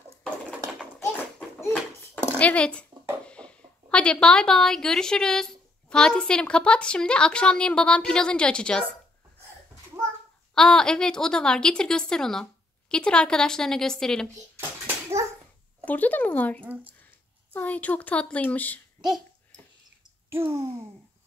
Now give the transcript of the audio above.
Evet. Hadi bay bay, görüşürüz. Fatih Selim kapat şimdi. Akşamleyin babam pil alınca açacağız. Aa evet, o da var. Getir göster onu. Getir arkadaşlarına gösterelim. Burada da mı var? Ay çok tatlıymış.